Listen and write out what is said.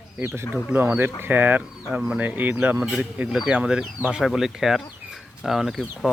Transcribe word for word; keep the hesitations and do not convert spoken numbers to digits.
এই পাশে ঢুকলো আমাদের খ্যার, মানে এইগুলো আমাদের, এগুলোকে আমাদের ভাষায় বলে খ্যার, অনেকে।